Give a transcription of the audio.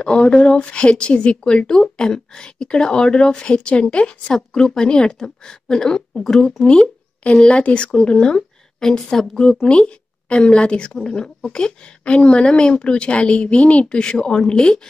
Order of H is equal to M. ఇక్కడ order of H అంటే sub group అని అర్థం. మనం గ్రూప్ని ఎన్లా తీసుకుంటున్నాం అండ్ సబ్ గ్రూప్ని ఎంలా తీసుకుంటున్నాం. ఓకే, అండ్ మనం ఏం ప్రూవ్ చేయాలి? We need to show only.